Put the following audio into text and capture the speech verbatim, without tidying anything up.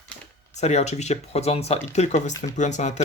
Seria oczywiście pochodząca i tylko występująca na